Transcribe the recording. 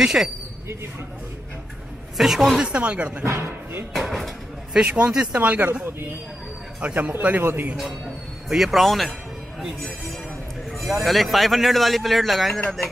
Fish है? Fish कौन सी इस्तेमाल करते हैं? फिश कौन सी इस्तेमाल करते हैं? अच्छा, मुख्तलिफ होती है। तो ये प्राउन है। चलो एक 500 वाली प्लेट लगाएं ज़रा, देखें।